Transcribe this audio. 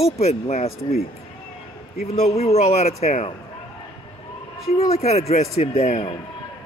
Open last week, even though we were all out of town. She really kind of dressed him down.